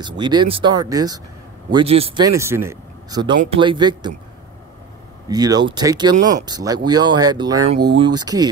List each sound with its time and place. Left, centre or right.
0.0 s speech: centre
5.3 s speech: centre